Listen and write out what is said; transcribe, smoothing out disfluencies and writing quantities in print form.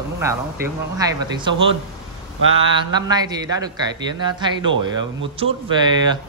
Lúc nào nó cũng tiếng nó cũng hay và tiếng sâu hơn. Và năm nay thì đã được cải tiến, thay đổi một chút về.